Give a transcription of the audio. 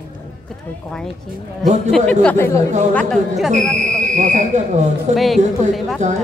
Cứ thổi còi chứ. Vâng, như vậy đội tuyển thể thao bắt đầu chưa thấy bắt. Và sẽ nhận ở sân phía B cũng không thấy bắt. Trái.